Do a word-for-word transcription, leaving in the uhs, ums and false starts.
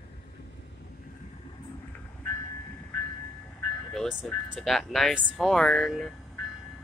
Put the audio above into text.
Go listen to that nice horn.